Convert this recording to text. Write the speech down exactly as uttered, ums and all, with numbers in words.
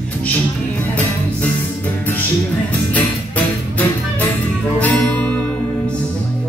She has, she has yours.